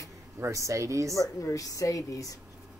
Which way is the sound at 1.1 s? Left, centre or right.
Left.